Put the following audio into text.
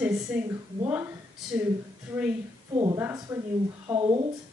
Sing 1, 2, 3, 4. That's when you hold.